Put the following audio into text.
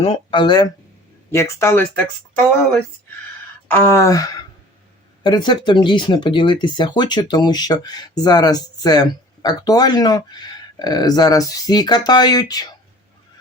Ну, але як сталося, так сталося. А рецептом дійсно поділитися хочу, тому що зараз це актуально, зараз всі катають.